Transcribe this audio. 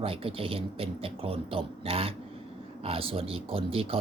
ไหร่ก็จะเห็นเป็นแต่โคลนตมนะ ส่วนอีกคนที่เขา